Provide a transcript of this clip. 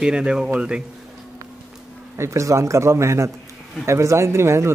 P रहे हैं देखो कोल्ड ड्रिंक। अभी प्रशांत कर रहा हूँ मेहनत, अरे प्रशांत इतनी मेहनत।